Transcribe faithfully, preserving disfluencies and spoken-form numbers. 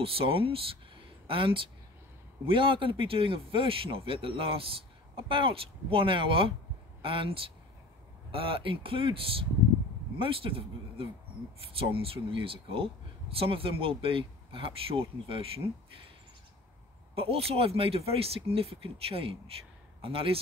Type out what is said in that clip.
Songs, and we are going to be doing a version of it that lasts about one hour and uh, includes most of the, the songs from the musical. Some of them will be perhaps shortened version, but also I've made a very significant change, and that is